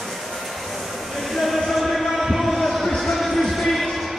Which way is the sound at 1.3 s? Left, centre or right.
Centre.